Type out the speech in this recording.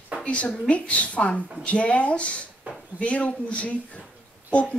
Is een mix van jazz, wereldmuziek, popmuziek.